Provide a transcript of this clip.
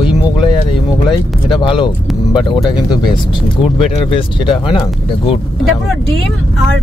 ওই মোগলাই আর এই মোগলাই এটা ভালো, বাট ওটা কিন্তু best. Good better best যেটা হয় না, এটা গুড। এটা পুরো ডিম আর।